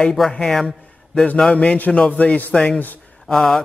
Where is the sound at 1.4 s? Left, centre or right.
Left.